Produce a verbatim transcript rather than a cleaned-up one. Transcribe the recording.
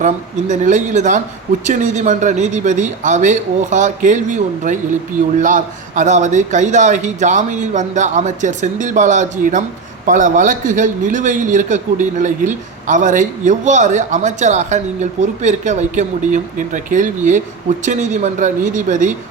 இந்த நிலையில்தான் உச்சநீதிமன்ற நீதிபதி அபே ஓகா கேள்வி ஒன்றை எழுப்பியுள்ளார். அதாவது, கைதாகி ஜாமீனில் வந்த அமைச்சர் செந்தில் பாலாஜியிடம் பல வழக்குகள் நிலுவையில் இருக்கக்கூடிய நிலையில் அவரை எவ்வாறு அமைச்சராக நீங்கள் பொறுப்பேற்க வைக்க முடியும் என்ற கேள்வியை உச்சநீதிமன்ற நீதிபதி.